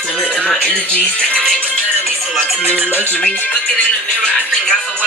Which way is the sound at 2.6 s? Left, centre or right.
Right.